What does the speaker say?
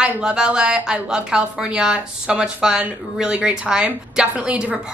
I love LA. I love California. So much fun. Really great time. Definitely a different